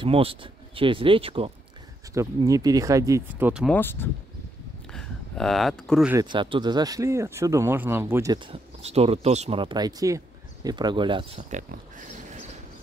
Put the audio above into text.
Мост через речку, чтобы не переходить тот мост, а откружиться. Оттуда зашли, отсюда можно будет в сторону Тосмура пройти и прогуляться. Как.